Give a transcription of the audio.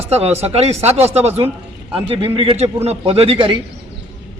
सकाळी 7 वाजतापासून आमचे भीम ब्रिगेडचे पूर्ण पदाधिकारी.